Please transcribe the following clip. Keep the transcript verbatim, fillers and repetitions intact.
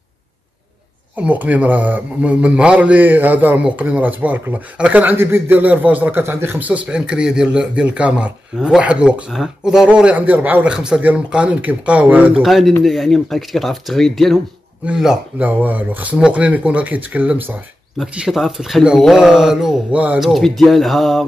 المقنين راه من النهار اللي هذا المقنين راه تبارك الله، راه كان عندي بيت ديال l'élevage، راه كانت عندي خمسة وسبعين cria ديال ديال ال canard في واحد الوقت أه. وضروري عندي أربعة ولا خمسة ديال المقانن كيبقاو هادو. المقانن يعني مقانن كنت كتعرف التغريد ديالهم؟ لا لا والو، خص المقنين يكون راه كيتكلم صافي. ما كنتيش كتعرف الخلويه؟ لا والو والو، التثبيت ديالها.